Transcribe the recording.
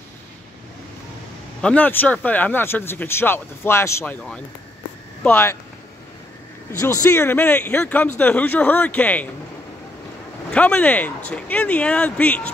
I'm not sure if this is a good shot with the flashlight on, but as you'll see here in a minute, here comes the Hoosier Hurricane coming in to Indiana Beach.